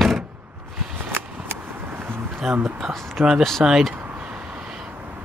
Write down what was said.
Down the path driver's side.